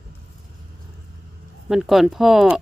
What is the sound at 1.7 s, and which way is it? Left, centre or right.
Speech, centre.